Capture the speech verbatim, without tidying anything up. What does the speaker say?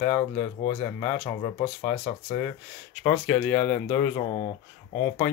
perdre le troisième match. On veut pas se faire sortir. Je pense que les Islanders ont, ont pogné.